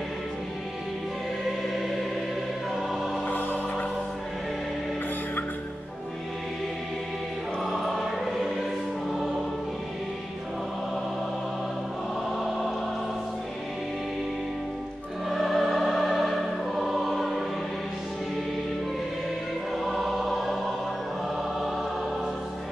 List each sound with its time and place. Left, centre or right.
3.3 s music: left
7.6 s choir: centre
12.4 s choir: centre
15.2 s music: centre
19.8 s choir: centre